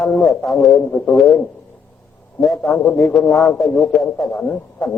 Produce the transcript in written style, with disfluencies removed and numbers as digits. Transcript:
เมื่อต่างเวรไปสู่เวร เมื่อต่างคนดีคนงามก็อยู่เพียงสวรรค์ชั้น